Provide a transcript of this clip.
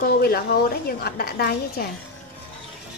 កូរវារហូតយើងអត់ដាក់ដៃទេចា។